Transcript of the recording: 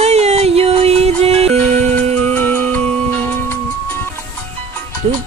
Yo iré. Tu.